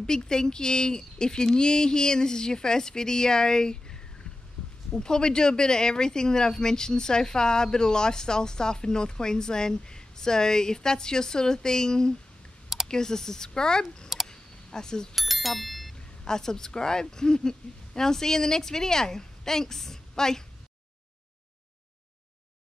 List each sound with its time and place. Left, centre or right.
0.0 s speech: centre
14.2 s camera: centre
15.1 s bicycle bell: centre
16.3 s speech: centre